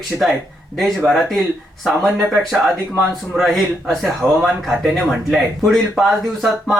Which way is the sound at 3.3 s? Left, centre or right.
Centre.